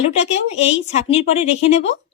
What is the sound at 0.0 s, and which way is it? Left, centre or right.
Speech, left.